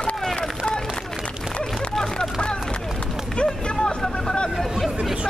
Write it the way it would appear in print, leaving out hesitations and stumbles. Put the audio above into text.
Скільки можна пелити, скільки можна вибирати одні?